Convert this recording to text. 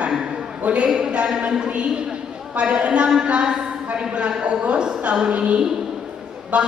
Oleh Perdana Menteri pada 16 hari bulan Ogos tahun ini.